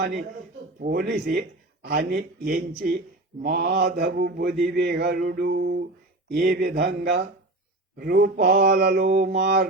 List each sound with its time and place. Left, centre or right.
0.8 s mantra: right
6.3 s speech: right
7.9 s mantra: right